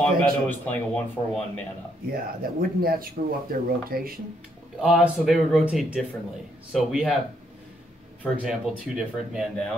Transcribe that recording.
Longmeadow is playing a 1-4-1 man up. Yeah, that wouldn't that screw up their rotation? So they would rotate differently. So we have, for example, two different man down.